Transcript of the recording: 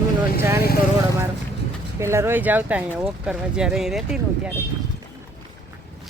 જૂનો ને જાણીતો રોડ અમારો. પેલા રોજ આવતા અહીંયા વોક કરવા, જ્યારે અહીં રહેતી નું ત્યારે.